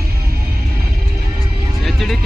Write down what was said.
HDK.